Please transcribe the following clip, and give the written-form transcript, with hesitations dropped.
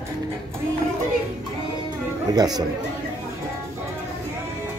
We got some.